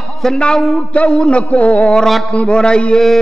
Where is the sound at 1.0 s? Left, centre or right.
Left.